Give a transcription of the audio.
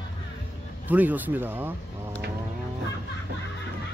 분위기 좋습니다.